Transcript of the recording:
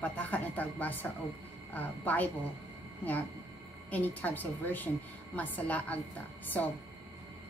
Pataka na ta og basa og Bible nga any types of version, masalaag ta. So.